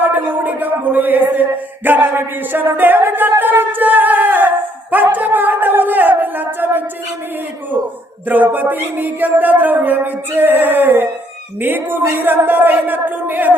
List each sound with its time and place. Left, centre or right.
0.0 s a man's voice: right
8.5 s a man's voice: right